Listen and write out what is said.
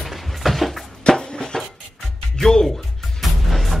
Yo!